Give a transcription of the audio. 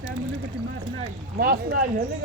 মাছ নাই। মাছ নাই।